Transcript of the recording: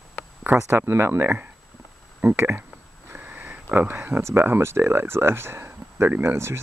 Across the top of the mountain there. Okay. Oh, that's about how much daylight's left. 30 minutes or so.